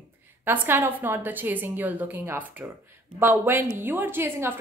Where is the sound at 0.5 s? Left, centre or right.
Right.